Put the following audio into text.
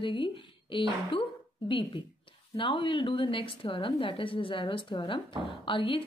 करेगी? A into B पे। Now will do the next theorem, that is Cesaro's theorem. और ये